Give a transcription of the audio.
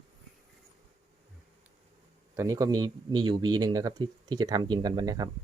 ตอนนี้ก็มีอยู่หวีหนึ่งนะครับ ที่จะทำกินกันวันนี้ครับ